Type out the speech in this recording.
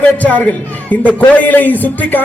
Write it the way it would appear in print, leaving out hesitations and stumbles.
வரவேற்றார்கள். இந்த கோயிலை சுற்றி.